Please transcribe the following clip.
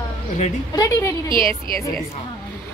Ready? Ready, ready, ready. Yes.